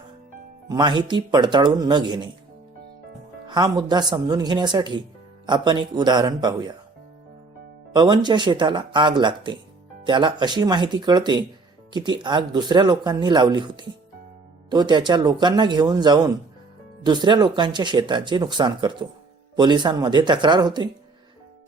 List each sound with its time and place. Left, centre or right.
0.7 s speech: centre
3.4 s speech: centre
7.9 s speech: centre